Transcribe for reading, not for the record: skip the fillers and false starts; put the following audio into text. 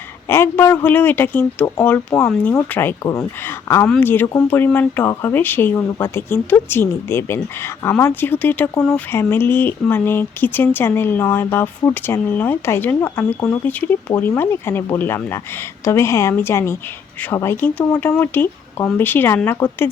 একবার হলেও এটা কিন্তু অল্প আম নিয়েও ট্রাই করুন। আম যেরকম পরিমাণ টক হবে সেই অনুপাতে কিন্তু চিনি দেবেন। আমার যেহেতু এটা কোনো ফ্যামিলি মানে কিচেন চ্যানেল নয় বা ফুড চ্যানেল নয়, তাই জন্য আমি কোনো কিছুরই পরিমাণ এখানে বললাম না। তবে হ্যাঁ, আমি জানি সবাই কিন্তু মোটামুটি কম বেশি রান্না করতে।